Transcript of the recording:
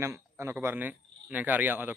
എന്നൊക്കെ പറഞ്ഞ് ഞങ്ങൾക്ക് അറിയാം അതൊക്കെ.